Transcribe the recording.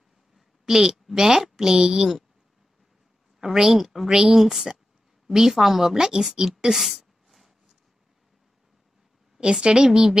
Play, were playing. Rain, rains. Be form waybill is, it is. Yesterday we